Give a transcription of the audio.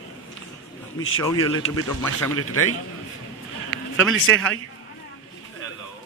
Let me show you a little bit of my family today. Family, say hi. Hello.